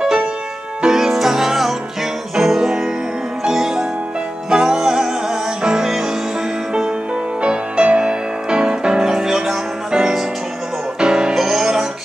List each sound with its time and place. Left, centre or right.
0.8 s music: centre
7.4 s music: right; by 11.8 s centre